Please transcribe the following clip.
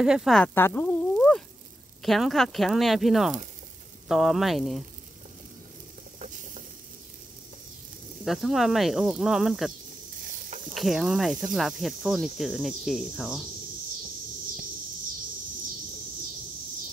ไฟฟ้าตัด โอ้ย แข็งคักแข็งแน่พี่น้อง ตอไม้นี่ ก็ทั้งว่าไม้โอกเนาะ มันก็แข็ง ไม้สำหรับเฮ็ดเฟอร์นิเจอร์เนี่ยเจเขา